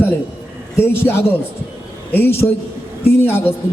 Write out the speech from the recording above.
সালে 23শে আগস্ট, এই শহীদ 3 আগস্ট।